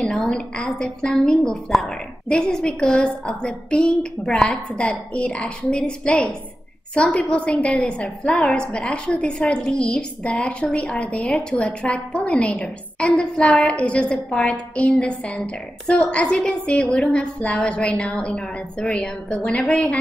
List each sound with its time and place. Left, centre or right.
0.0 s a woman's voice: centre
8.3 s a woman's voice: centre
8.5 s a woman's voice: centre
13.5 s a woman's voice: centre
13.7 s a woman's voice: centre
16.8 s a woman's voice: centre
17.1 s a woman's voice: centre